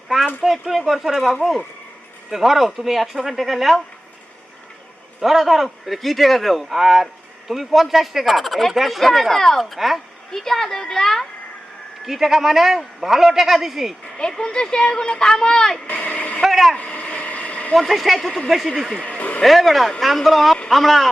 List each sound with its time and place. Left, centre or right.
0.4 s speech: centre
5.2 s speech: centre
10.3 s speech: centre
12.0 s speech: centre
14.2 s speech: centre
15.9 s speech: left
16.4 s a sound: centre
16.7 s a sound: left
17.7 s speech: centre